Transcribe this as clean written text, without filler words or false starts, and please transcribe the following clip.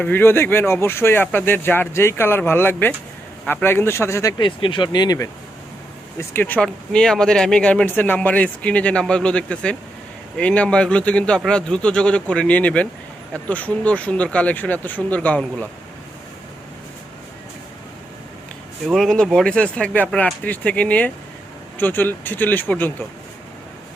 Video দেখবেন অবশ্যই আপনাদের যার যেই কালার ভালো লাগবে আপনারা কিন্তু সাথে সাথে একটা স্ক্রিনশট নিয়ে নেবেন। স্ক্রিনশট নিয়ে আমাদের অ্যামি গার্মেন্টসের নাম্বারে স্ক্রিনে যে নাম্বারগুলো দেখতেছেন এই নাম্বারগুলোতে কিন্তু আপনারা দ্রুত যোগাযোগ করে নিয়ে নেবেন। এত সুন্দর সুন্দর কালেকশন, এত সুন্দর গাউনগুলো, এগুলো কিন্তু বডি সাইজ থাকবে আপনার 38 থেকে নিয়ে 44 46 পর্যন্ত।